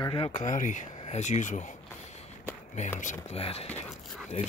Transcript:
Started out cloudy, as usual. Man, I'm so glad.